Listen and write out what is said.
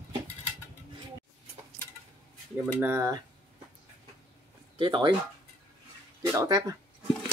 Giờ mình chế tỏi tép.